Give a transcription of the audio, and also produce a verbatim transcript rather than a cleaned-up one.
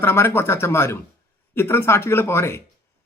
മെത്രാന്മാരും കുറച്ച് അച്ഛന്മാരും, ഇത്രയും സാക്ഷികൾ പോരെ?